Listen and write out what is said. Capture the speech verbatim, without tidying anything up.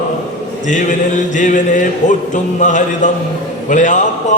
ജീവനിൽ ജീവനെ പോറ്റുന്ന ഹരിതം വിളയാപ്പാ.